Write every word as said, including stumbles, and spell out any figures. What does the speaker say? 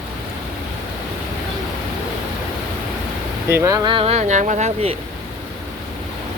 พี่มามามาย่างมาทางพี่